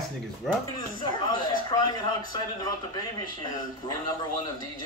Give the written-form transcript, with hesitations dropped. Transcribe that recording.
Niggas, bro. You deserve that. She's crying at how excited about the baby she is. Rule number one of DJ.